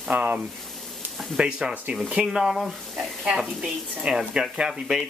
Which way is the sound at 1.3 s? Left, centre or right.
Centre.